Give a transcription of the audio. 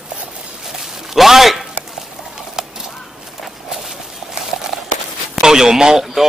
来，都有猫。